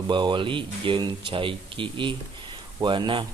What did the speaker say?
Baoli jeung cai kiih wanah.